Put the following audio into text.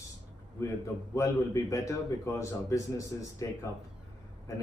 The world will be better because our businesses take up an